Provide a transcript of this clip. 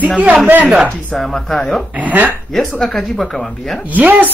Sikia mpendwa. 9 Mathayo. Yesu akajibu akawaambia, Yesu.